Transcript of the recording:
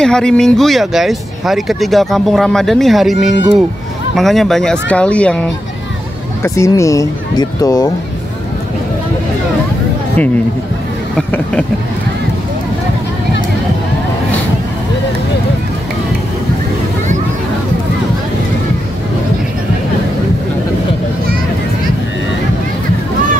Hari Minggu ya guys, hari ketiga Kampung Ramadan nih hari Minggu. Makanya banyak sekali yang kesini gitu.